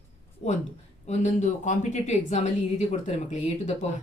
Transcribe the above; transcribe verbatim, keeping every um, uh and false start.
ಒಂದು. ಒಂದೊಂದು ಕಾಂಪಿಟೇಟಿವ್ ಎಕ್ಸಾಮಲ್ಲಿ ಈ ರೀತಿ ಕೊಡ್ತಾರೆ ಮಕ್ಕಳು, A to the power.